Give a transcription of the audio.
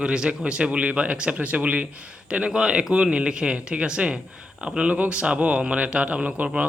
Reject হৈছে বুলি বা একচেপ্ট হৈছে বুলি, তেনেকুৱা একো নিলিখে, ঠিক আছে। আপোনালোকক চাব, মানে তাত আপোনালোকৰ পৰা।